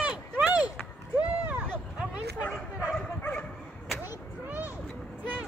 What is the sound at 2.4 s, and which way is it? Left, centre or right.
Bow-wow, centre.